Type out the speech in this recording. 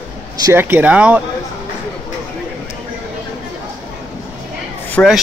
Check it out. Fresh.